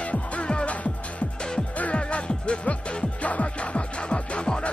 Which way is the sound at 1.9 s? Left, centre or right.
Left.